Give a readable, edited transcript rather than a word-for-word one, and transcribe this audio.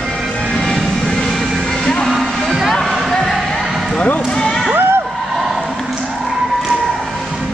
加油！